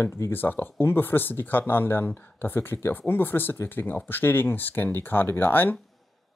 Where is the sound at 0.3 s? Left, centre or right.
Left.